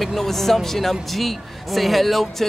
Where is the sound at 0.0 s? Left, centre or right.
Centre.